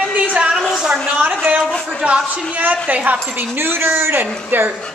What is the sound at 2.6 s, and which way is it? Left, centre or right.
Speech, right.